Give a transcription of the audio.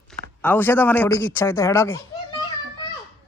આવું છે તમારે થોડીક ઈચ્છા હોય તો હેડો કે.